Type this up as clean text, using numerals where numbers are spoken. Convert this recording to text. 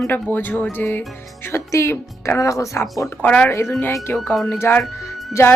বোঝো যে সত্যি কেন দেখো সাপোর্ট করার এ দুনিয়ায় কেউ কারণ নেই, যার যার।